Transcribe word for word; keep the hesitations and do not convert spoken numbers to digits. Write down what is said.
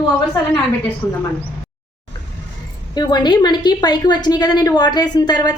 Two hours అలా నానబెట్టేసుకుందాం మనం. ఇదిగోండి, మనకి పైకి వచ్చినాయి కదా నేను వాటర్ వేసిన తర్వాత.